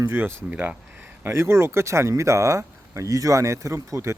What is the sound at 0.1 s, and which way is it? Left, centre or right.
Speech, right.